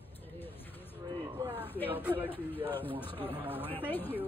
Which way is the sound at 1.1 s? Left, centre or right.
Centre.